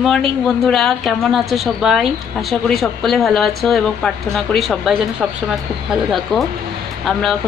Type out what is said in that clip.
Morning বন্ধুরা, কেমন আছো সবাই? আশা করি সকলে ভালো আছো এবং প্রার্থনা করি সবাই যেন সবসময় খুব ভালো থাকো। আমরা এখন